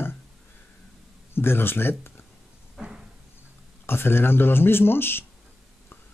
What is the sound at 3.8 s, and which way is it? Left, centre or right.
Speech, left.